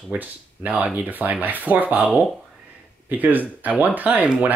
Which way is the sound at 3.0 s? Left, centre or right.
Right.